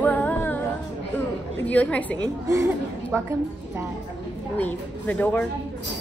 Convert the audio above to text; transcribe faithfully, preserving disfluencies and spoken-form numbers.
Whoa. Ooh, do you like my singing? Welcome back. Leave the door.